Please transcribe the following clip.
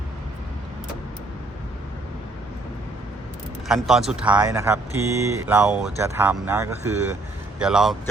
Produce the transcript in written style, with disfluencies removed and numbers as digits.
ขั้นตอนสุดท้ายนะครับที่เราจะทำนะก็คือ เดี๋ยวเราจ